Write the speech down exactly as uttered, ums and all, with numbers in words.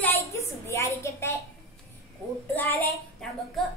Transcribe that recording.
സ്തുതിയായിരിക്കട്ടെ. കൂട്ടുകാരെ, നമുക്ക്.